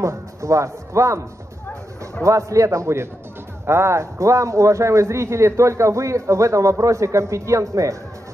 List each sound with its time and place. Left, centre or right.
0.0 s speech: right
2.2 s speech: right